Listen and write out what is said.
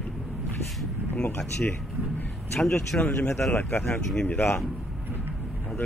한번 같이 찬조 출연을 좀 해달랄까 생각 중입니다. 다들.